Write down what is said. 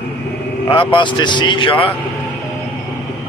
Abasteci já.